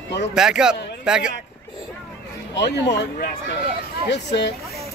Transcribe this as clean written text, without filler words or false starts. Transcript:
Back up, back up. On your mark, get set.